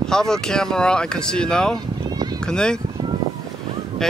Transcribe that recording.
Hover camera, I can see now. Connect.